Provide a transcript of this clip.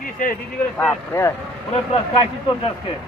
বাপরে। পুরো ক্রাইসিস চলছে আজকে।